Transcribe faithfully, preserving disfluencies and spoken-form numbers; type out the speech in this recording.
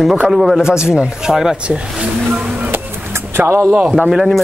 In bocca al lupo per le fasi finali. Ciao, grazie. Ciao Lollo. Da Millennium.